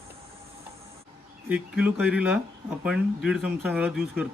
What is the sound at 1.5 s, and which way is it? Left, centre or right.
Speech, centre.